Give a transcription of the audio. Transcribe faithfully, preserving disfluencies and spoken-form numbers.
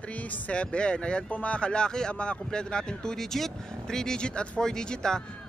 three seven. Ayan po mga kalaki, ang mga kumpleto natin two digit, three digit at four digit ha.